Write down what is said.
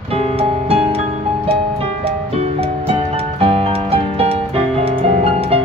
(no speech)